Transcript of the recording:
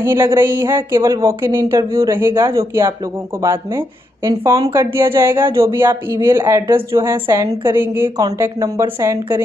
नहीं लग रही है, केवल walk in interview रहेगा, जो कि आप लोगों को बाद में इन्फॉर्म कर दिया जाएगा। जो भी आप ईमेल एड्रेस जो है सेंड करेंगे, contact number send करेंगे।